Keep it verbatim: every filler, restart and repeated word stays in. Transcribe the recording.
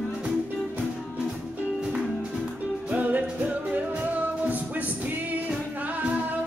Well, if the river was whiskey and I